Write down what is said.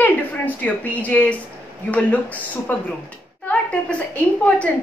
Difference to your PJs. You will look super groomed. Third tip is an important